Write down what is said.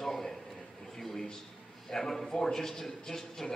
In a few weeks, and I'm looking forward just to the.